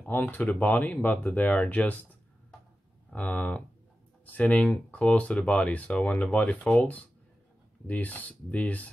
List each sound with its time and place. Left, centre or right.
0.1 s speech: left
3.2 s speech: centre